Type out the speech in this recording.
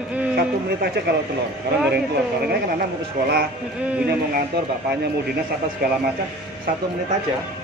1 menit aja kalau telur. Karena goreng telur. Karena kan anak mau ke sekolah, ibunya mau ngantor, bapaknya mau dinas apa segala macam, 1 menit aja.